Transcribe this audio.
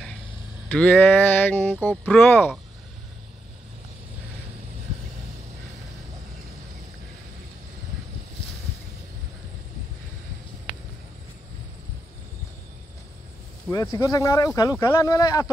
Dueng kobra. Buat sigur sing narik ugal-ugalan wae.